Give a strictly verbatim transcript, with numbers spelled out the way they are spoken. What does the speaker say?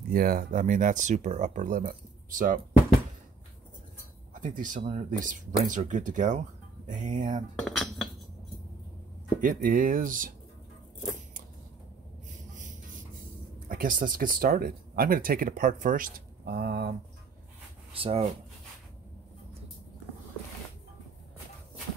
Yeah, I mean, that's super upper limit. So I think these cylinder, these rings are good to go. And it is, I guess let's get started. I'm gonna take it apart first. Um, so.